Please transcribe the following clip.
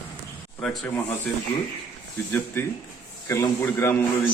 ప్రేక్షక మహాశయులకు విజ్ఞప్తి. కిర్లంపూడి గ్రామంలో.